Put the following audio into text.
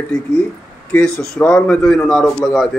बेटी की के ससुराल में जो इन्होंने आरोप लगाए थे।